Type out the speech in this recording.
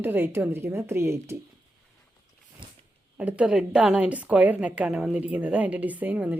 Rate വന്നിരിക്കുന്നത് 380. അടുത്ത റെഡാണ്. അതിന്റെ സ്ക്വയർ നെക്കാണ് വന്നിരിക്കുന്നത്. അതിന്റെ ഡിസൈൻ വന്നിരിക്കുന്നത്.